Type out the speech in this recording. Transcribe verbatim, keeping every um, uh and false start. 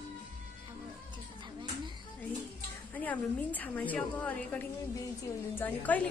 अब त्यो त थाहा भएन। है, अनि हाम्रो मिन छामा चाहिँ अब रेकर्डिङमै बिजी हुनुहुन्छ, अनि कहिले?